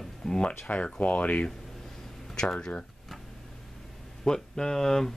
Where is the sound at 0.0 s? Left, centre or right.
Centre.